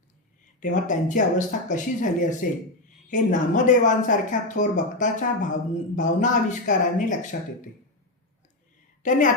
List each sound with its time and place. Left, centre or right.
0.6 s speech: left
9.0 s speech: left